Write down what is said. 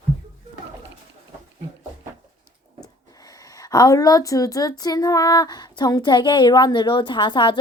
아울러 주주 친화 정책의 일환으로 자사주.